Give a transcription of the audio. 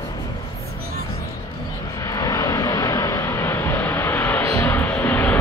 (no speech)